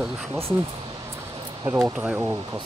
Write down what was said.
Geschlossen. Hätte auch 3 Euro gekostet.